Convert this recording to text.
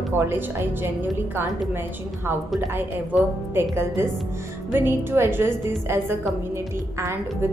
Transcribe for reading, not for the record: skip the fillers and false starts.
College, I genuinely can't imagine how could I ever tackle this. We need to address this as a community and with